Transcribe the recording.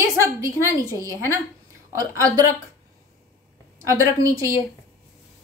ये सब दिखना नहीं चाहिए, है ना। और अदरक, अदरक नहीं चाहिए।